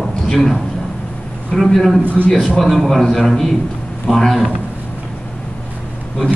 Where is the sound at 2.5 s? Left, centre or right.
Centre.